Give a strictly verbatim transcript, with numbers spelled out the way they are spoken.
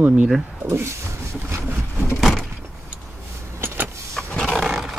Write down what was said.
Millimeter.